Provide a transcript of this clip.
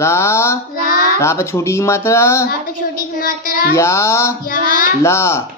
रा, रा पे छोटी की मात्रा, या, ला।